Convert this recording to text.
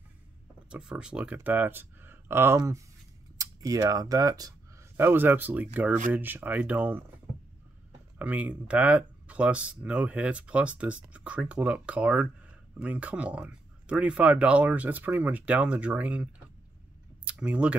That's a first look at that. Yeah, that was absolutely garbage. I mean, that plus no hits plus this crinkled up card. I mean, come on. $35, that's pretty much down the drain. I mean, look at